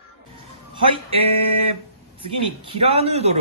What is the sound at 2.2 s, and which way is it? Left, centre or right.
A man's voice, centre.